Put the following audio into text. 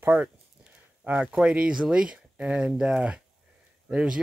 Apart quite easily, and there's your